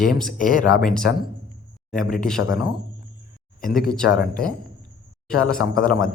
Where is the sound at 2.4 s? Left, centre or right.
Left.